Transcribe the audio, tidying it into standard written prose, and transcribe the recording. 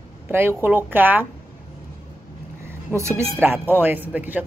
Pra eu colocar no substrato. Ó, essa daqui já